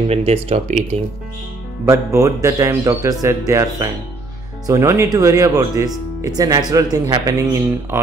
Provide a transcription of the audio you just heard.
When they stop eating. But both the time doctor said they are fine. So no need to worry about this. It's a natural thing happening in all.